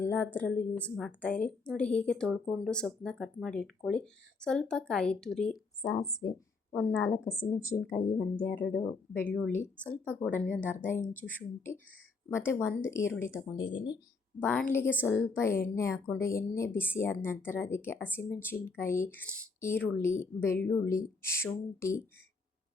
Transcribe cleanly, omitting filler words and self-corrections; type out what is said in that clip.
ಎಲ್ಲದರಲ್ಲೂ ಯೂಸ್ ಮಾಡ್ತಾಯಿರಿ. ನೋಡಿ, ಹೀಗೆ ತೊಳ್ಕೊಂಡು ಸೊಪ್ಪನ್ನ ಕಟ್ ಮಾಡಿ ಇಟ್ಕೊಳ್ಳಿ. ಸ್ವಲ್ಪ ಕಾಯಿ ತುರಿ, ಸಾಸಿವೆ, ಒಂದು 4 ಹಸಿಮೆಣ್ಸಿನ್ಕಾಯಿ, ಒಂದೆರಡು ಬೆಳ್ಳುಳ್ಳಿ, ಸ್ವಲ್ಪ ಗೋಡಂಬಿ, ಒಂದು ಅರ್ಧ ಇಂಚು ಶುಂಠಿ ಮತ್ತು ಒಂದು ಈರುಳ್ಳಿ ತೊಗೊಂಡಿದ್ದೀನಿ. ಬಾಣಲಿಗೆ ಸ್ವಲ್ಪ ಎಣ್ಣೆ ಹಾಕ್ಕೊಂಡು ಎಣ್ಣೆ ಬಿಸಿ ಆದ ನಂತರ ಅದಕ್ಕೆ ಹಸಿಮೆಣ್ಸಿನ್ಕಾಯಿ, ಈರುಳ್ಳಿ, ಬೆಳ್ಳುಳ್ಳಿ, ಶುಂಠಿ.